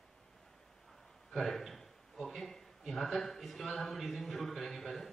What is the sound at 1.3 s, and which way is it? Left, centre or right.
A man's voice, centre.